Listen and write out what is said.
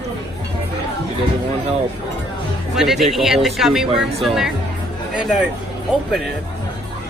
He doesn't want help. What did he had the gummy worms in there? And I open it.